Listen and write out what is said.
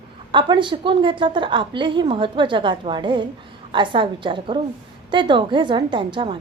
आपण शिकून घेतला तर आपलेही महत्त्व जगात वाढेल, असा विचार करून ते दोघेजण त्यांच्या मागे.